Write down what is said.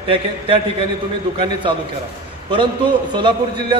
त्या ठिकाणी तुम्ही दुकाने चालू करा. परंतु सोलापूर जिल्ह्यात.